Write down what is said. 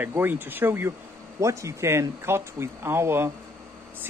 Going to show you what you can cut with our